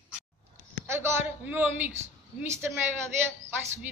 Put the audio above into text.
Agora o meu amigo Mr. Mega D vai subir.